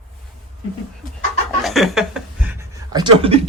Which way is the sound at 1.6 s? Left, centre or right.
Centre.